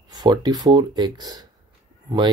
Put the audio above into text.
44x.